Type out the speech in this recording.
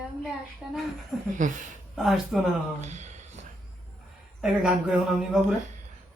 আসতো না। আসতো না। একটা গান করে এখন আপনি বাবুরা।